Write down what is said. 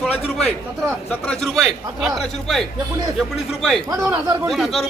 1600 रुपये, 1700 रुपये, 1800 रुपये, 19 रुपये, 2000. 2000.